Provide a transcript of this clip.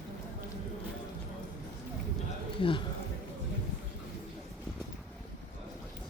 Yeah.